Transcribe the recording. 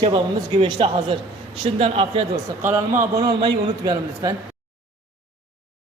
Kebabımız güveçte hazır. Şimdiden afiyet olsun. Kanalıma abone olmayı unutmayalım lütfen.